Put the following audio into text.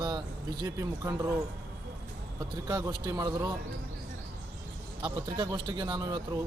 BJP ಮುಖಂಡರು ಪತ್ರಿಕಾಗೋಷ್ಠಿ ಮಾಡಿದ್ರು. ಆ ಪತ್ರಿಕಾಗೋಷ್ಠಿಗೆ ನಾನು ಇವತ್ತು.